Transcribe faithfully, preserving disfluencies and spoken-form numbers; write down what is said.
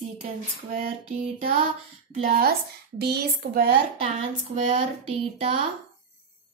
Secant square theta plus b square tan square theta.